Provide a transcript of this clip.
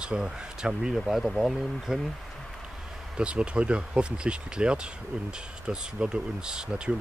Unsere Termine weiter wahrnehmen können. Das wird heute hoffentlich geklärt und das würde uns natürlich.